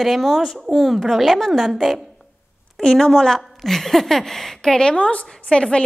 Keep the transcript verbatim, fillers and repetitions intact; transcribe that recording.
Seremos un problema andante y no mola. Queremos ser felices.